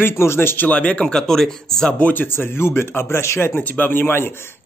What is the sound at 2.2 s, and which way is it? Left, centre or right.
Speech, left.